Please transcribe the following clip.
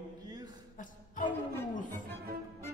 Aus.